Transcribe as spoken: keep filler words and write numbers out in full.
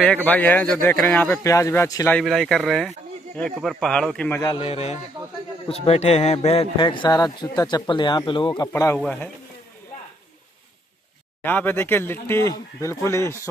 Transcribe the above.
एक भाई है जो देख रहे हैं यहाँ पे प्याज व्याज छिलाई विलाई कर रहे हैं, एक ऊपर पहाड़ों की मजा ले रहे हैं, कुछ बैठे हैं, बैग फैग सारा जूता चप्पल यहाँ पे लोगों का पड़ा हुआ है। यहाँ पे देखिए लिट्टी बिल्कुल ही।